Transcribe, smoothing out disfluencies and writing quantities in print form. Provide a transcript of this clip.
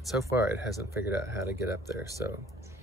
So far, it hasn't figured out how to get up there, so.